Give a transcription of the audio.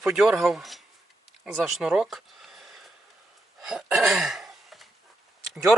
Подьоргав за шнурок.